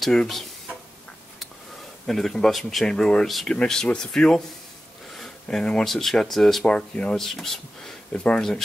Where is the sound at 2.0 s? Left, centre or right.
Centre.